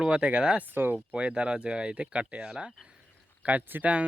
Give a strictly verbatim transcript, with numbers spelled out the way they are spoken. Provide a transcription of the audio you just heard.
పోతాయి కదా, సో పోయే దర్వాజా అయితే కట్టేయాలా ఖచ్చితంగా.